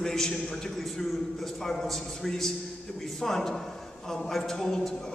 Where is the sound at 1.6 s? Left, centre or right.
Centre.